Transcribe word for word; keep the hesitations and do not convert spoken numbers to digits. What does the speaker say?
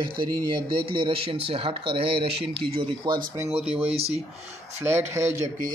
बेहतरीन। ये आप देख ले, रशियन से हट कर है। रशियन की जो रिकॉइल स्प्रिंग होती है, वही सी फ्लैट है, जबकि।